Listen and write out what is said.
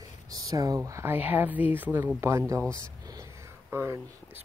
So I have these little bundles on.